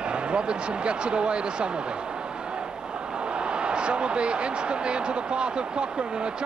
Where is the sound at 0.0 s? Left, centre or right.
Right.